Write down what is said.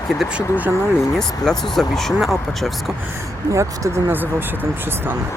Kiedy przedłużano linię z placu Zawiszy na Opaczewską, jak wtedy nazywał się ten przystanek?